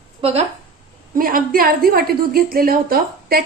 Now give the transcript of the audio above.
बघा, मी अगदी अर्धी वाटी दूध घेतलेलं होतं.